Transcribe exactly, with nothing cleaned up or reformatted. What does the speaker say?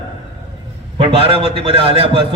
पण बारामतीमध्ये आल्यापासून.